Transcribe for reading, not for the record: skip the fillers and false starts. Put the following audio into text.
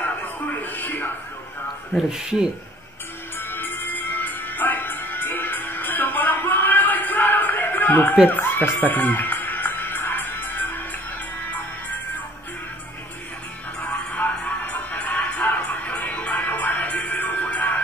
That is shit. Lupit Skusta Clee.